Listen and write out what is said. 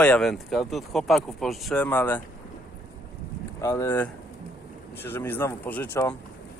Moja wędka. Tu od chłopaków pożyczyłem, ale myślę, że mi znowu pożyczą.